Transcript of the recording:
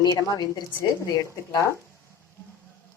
நீளமாக வெந்துருச்சு, இதை எடுத்துக்கலாம்.